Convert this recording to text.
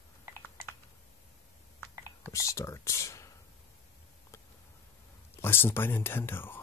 Let's start. Licensed by Nintendo.